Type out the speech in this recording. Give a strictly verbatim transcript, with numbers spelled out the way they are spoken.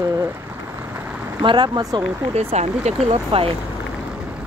มารับมาส่งผู้โดยสารที่จะขึ้นรถไฟ